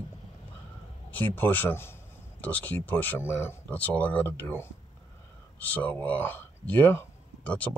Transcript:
Keep pushing. Just keep pushing, man. That's all I got to do. So, yeah, that's about